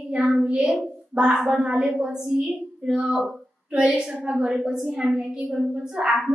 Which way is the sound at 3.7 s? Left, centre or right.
Right.